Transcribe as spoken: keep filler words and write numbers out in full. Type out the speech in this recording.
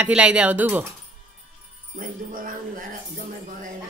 माथि लगाइदियो दुबो। मैले दुबो लाउने भएर जम्मै बगाएर।